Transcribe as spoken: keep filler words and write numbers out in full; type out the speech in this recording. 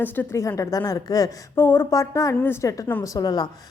Three hundred தானே இருக்குது. இப்போ ஒரு பார்ட்னா அட்மினிஸ்ட்ரேட்டர் நம்ம சொல்லலாம்.